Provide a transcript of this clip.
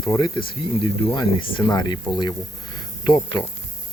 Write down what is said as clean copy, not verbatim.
Створити свій індивідуальний сценарій поливу. Тобто.